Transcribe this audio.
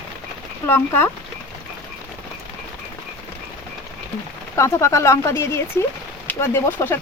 লঙ্কা, কাঁচা পাকা লঙ্কা দিয়ে দিয়েছি। এবার দেবো সর্ষের।